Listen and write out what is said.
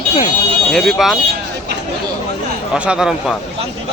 Heavy পান, অসাধারণ পান।